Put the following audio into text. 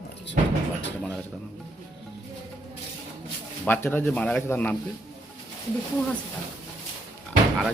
আচ্ছা, বাচ্চাটা মারা গেছে তার নাম কি? বাচ্চাটা যে মারা গেছে তার নাম কি? দীপু হাঁসদা। আর।